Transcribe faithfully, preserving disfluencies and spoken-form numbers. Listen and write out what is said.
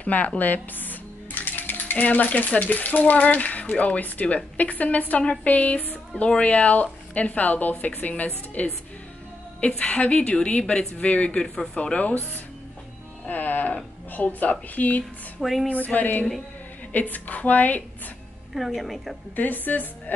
Matte lips. And like I said before, we always do a fixing mist on her face. L'Oreal Infallible Fixing Mist is, it's heavy duty, but it's very good for photos. Uh, holds up heat. What do you mean with sweating. Heavy duty? It's quite... I don't get makeup. This is